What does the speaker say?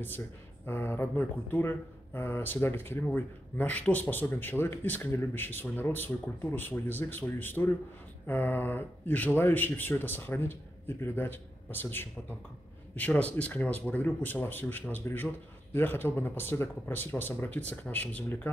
Родной культуры Седагет Керимовой, на что способен человек, искренне любящий свой народ, свою культуру, свой язык, свою историю и желающий все это сохранить и передать последующим потомкам. Еще раз искренне вас благодарю, пусть Аллах Всевышний вас бережет. И я хотел бы напоследок попросить вас обратиться к нашим землякам.